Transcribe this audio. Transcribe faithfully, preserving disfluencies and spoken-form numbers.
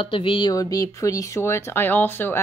The video would be pretty short. I also